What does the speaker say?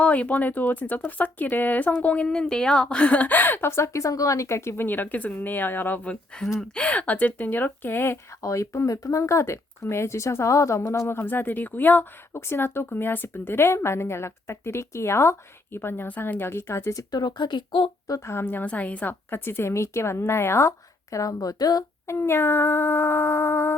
이번에도 진짜 탑쌓기를 성공했는데요. 탑쌓기 성공하니까 기분이 이렇게 좋네요, 여러분. 어쨌든 이렇게 이쁜 물품 한가득 구매해주셔서 너무너무 감사드리고요. 혹시나 또 구매하실 분들은 많은 연락 부탁드릴게요. 이번 영상은 여기까지 찍도록 하겠고 또 다음 영상에서 같이 재미있게 만나요. 그럼 모두 안녕.